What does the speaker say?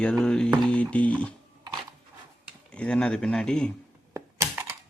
LED. இது என்னது பின்னாடி?